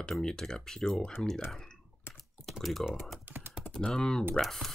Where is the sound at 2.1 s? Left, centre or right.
Left.